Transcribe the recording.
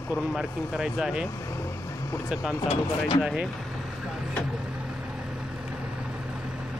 करून मार्किंग करायचं आहे, पुढचं काम चालू करायचं आहे.